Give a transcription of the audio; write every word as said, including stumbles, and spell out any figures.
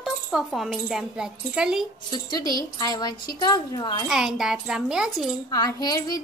Of performing them practically. So today I, Vanshika Agrawal, and I, Pramya Jain, are here with